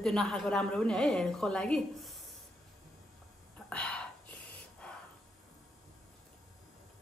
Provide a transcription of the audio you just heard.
त्यो नखाएको राम्रो पनि है हेल्थको लागि।